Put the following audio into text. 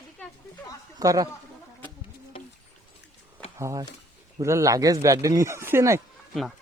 কারা? হয়, পুরো লাগেজ ব্যাগ নিয়ে নাই না।